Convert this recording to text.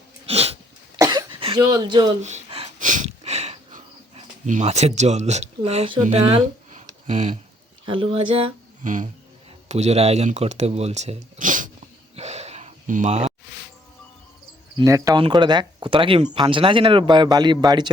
জল জল। মাছের জল। মাংস, ডাল। হ্যাঁ। আলু ভাজা। হ্যাঁ, পুজোর আয়োজন করতে বলছে মা। নেটটা অন করে দেখ, তোরা কি ফাংশন আছে না বাড়ি বাড়ি?